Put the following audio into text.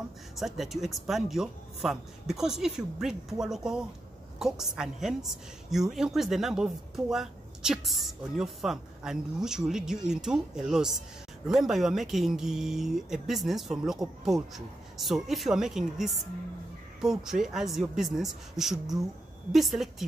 Such that you expand your farm. Because if you breed poor local cocks and hens, you increase the number of poor chicks on your farm, and which will lead you into a loss. Remember, you are making a business from local poultry. So if you are making this poultry as your business, you should be selective.